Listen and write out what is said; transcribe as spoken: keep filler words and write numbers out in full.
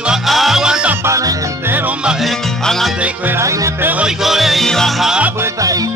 Aguanta pane entero mae, agante cuera y nepe hoy core iba a.